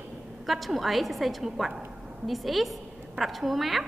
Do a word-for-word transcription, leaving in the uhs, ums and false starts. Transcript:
គាត់ឈ្មោះអីសរសេរឈ្មោះគាត់ This is ប្រាប់ឈ្មោះមក។